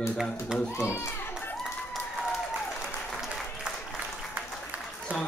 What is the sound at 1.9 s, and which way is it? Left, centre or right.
Applause, centre.